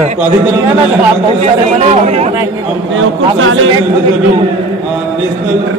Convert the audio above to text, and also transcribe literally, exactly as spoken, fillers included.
प्राधिकरण ना, आप बहुत सारे बने और भी बनाएंगे। नेशनल।